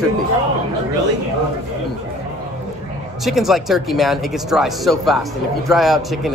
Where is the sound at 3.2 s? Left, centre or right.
Centre.